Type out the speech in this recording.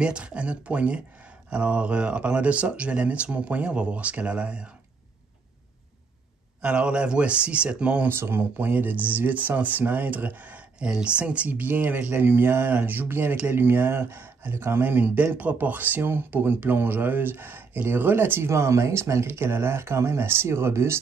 Mettre à notre poignet. Alors, en parlant de ça, je vais la mettre sur mon poignet, on va voir ce qu'elle a l'air. Alors, la voici, cette montre sur mon poignet de 18 cm. Elle scintille bien avec la lumière, elle joue bien avec la lumière. Elle a quand même une belle proportion pour une plongeuse. Elle est relativement mince, malgré qu'elle a l'air quand même assez robuste.